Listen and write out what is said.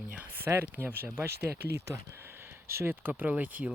Серпня вже, бачите, як літо швидко пролетіло.